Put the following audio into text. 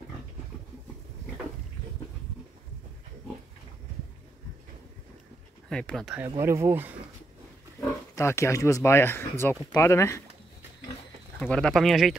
Aí pronto, aí agora eu vou... Tá aqui as duas baias desocupadas, né? Agora dá pra mim ajeitar.